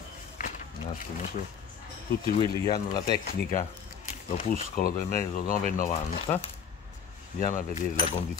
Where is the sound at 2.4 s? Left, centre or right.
Centre.